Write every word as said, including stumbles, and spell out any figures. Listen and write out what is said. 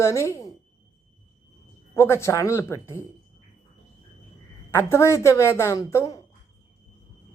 అని ఒక ఛానల్ పెట్టి అద్వైత వేదాంతం.